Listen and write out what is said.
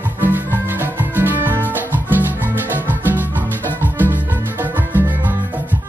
(no speech)